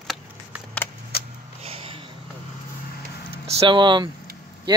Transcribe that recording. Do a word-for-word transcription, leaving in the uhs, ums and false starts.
So, um, yeah.